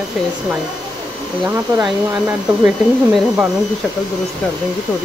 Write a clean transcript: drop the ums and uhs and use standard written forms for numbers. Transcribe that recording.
Face line. यहाँ पर आई हूँ, I am at the waiting, मेरे बालों की शक्ल दुरुस्त कर देंगी थोड़ी।